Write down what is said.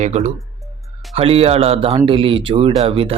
Haliyal, Dandeli, Joida.